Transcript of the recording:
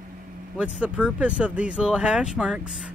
What's the purpose of these little hash marks?